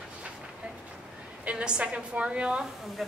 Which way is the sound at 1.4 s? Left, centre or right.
Centre.